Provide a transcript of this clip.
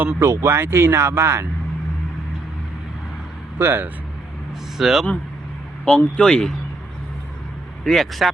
มปลูกไว้ที่หน้าบ้าน เพื่อ เสริมฮวงจุ้ย เรียกทรัพย์